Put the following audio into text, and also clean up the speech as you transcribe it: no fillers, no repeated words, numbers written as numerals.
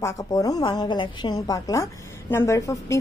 பார்க்க போகிறோம். வாங்க கலெக்ஷன் பார்க்கலாம். நம்பர் 50.